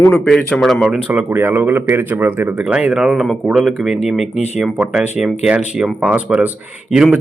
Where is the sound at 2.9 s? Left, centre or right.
Centre.